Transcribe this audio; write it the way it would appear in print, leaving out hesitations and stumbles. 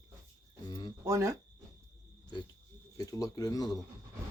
Hı. O ne? Fethullah Gülen'in adamı.